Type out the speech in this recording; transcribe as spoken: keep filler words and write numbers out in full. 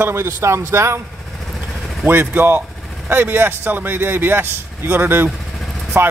Telling me the stand's down. We've got A B S telling me the A B S, you got to do five.